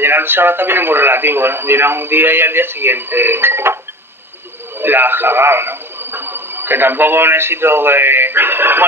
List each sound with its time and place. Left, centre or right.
0.0 s speech: right
4.7 s a man's voice: right